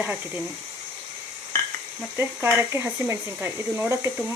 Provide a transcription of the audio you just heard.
ಹಾಕಿದ್ದೀನಿ. ಮತ್ತು ಖಾರಕ್ಕೆ ಹಸಿಮೆಣಸಿನ್ಕಾಯಿ. ಇದು ನೋಡೋಕ್ಕೆ ತುಂಬ.